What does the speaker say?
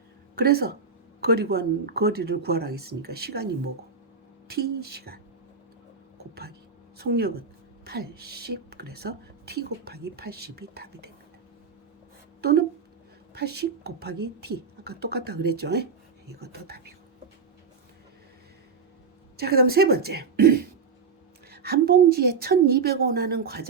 그래서 거리를 구하라 했으니까 시간이 뭐고? T 시간 곱하기 속력은 80. 그래서 T 곱하기 80이 답이 됩니다. 또는 80 곱하기 T. 아까 똑같다 그랬죠? 이것도 답이고. 자, 그 다음 세 번째. 한 봉지에 1200원 하는 과자.